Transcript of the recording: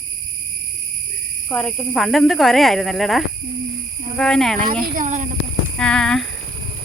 കൊരയ്ക്കും. പണ്ടെന്ത് കൊരയായിരുന്നല്ലേടാ. അപ്പൊ അവൻ ഇണങ്ങി. ആ.